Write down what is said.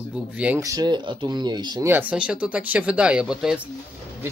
Był większy, a tu mniejszy. Nie, w sensie to tak się wydaje, bo to jest.